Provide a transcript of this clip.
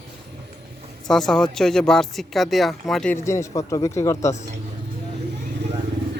চাচা হচ্ছে ওই যে বার শিক্ষা দেয়া মাটির জিনিসপত্র বিক্রি করতেছে।